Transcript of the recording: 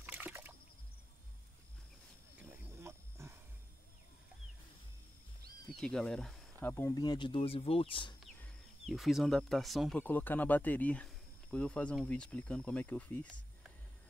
Aqui, galera, a bombinha de 12 volts. Eu fiz uma adaptação para colocar na bateria. Depois eu vou fazer um vídeo explicando como é que eu fiz.